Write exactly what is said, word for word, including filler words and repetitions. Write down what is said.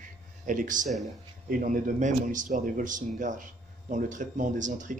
Elle excelle, et il en est de même dans l'histoire des Volsungar, dans le traitement des intrigues.